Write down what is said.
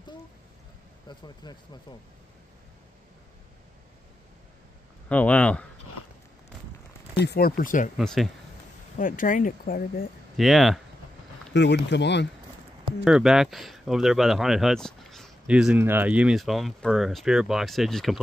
That's when it connects to my phone. Oh, wow. 24%. Let's see. Well, it drained it quite a bit. Yeah. But it wouldn't come on. We're back over there by the haunted huts using Yumi's phone for a spirit box. It just completely.